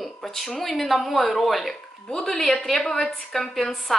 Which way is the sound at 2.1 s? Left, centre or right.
Centre.